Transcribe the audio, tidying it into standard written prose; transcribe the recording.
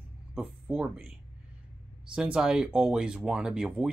Before me. Since I always want to be a voice